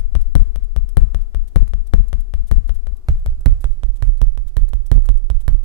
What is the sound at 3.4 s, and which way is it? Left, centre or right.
Music, right.